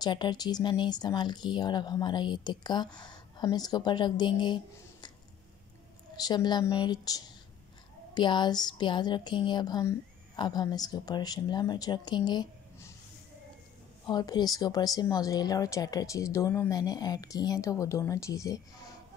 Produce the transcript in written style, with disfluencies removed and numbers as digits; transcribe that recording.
Cheddar चीज़ मैंने इस्तेमाल की है। और अब हमारा ये टिक्का हम इसके ऊपर रख देंगे। शिमला मिर्च, प्याज रखेंगे। अब हम इसके ऊपर शिमला मिर्च रखेंगे और फिर इसके ऊपर से मोज़रेला और चेडर चीज़ दोनों मैंने ऐड की हैं, तो वो दोनों चीज़ें।